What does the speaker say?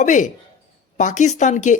তবে পাকিস্তানকে।